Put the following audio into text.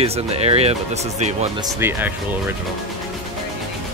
In the area, but this is the one, this is the actual original.